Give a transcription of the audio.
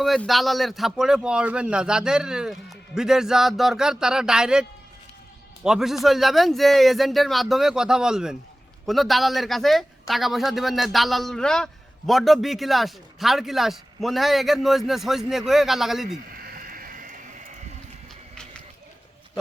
দালালের থাপড়ে পড়বেন না। যাদের বিদেশ যাওয়ার দরকার তারা ডাইরেক্ট অফিসে চলে যাবেন, যে এজেন্টের মাধ্যমে কথা বলবেন। কোনো দালালের কাছে টাকা পয়সা দেবেন না। দালালরা বড্ড B class, third class, মনে হয় এদের নজনে সজনে করে গালাগালি দিই।